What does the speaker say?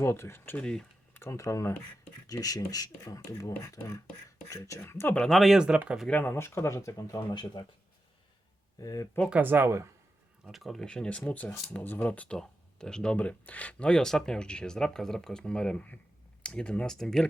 Złotych, czyli kontrolne 10. O, tu było ten trzecia. Dobra, no ale jest zdrapka wygrana. No szkoda, że te kontrolne się tak pokazały. Aczkolwiek się nie smucę, bo zwrot to też dobry. No i ostatnia już dzisiaj zdrapka, zdrapka z numerem 11. Wielka.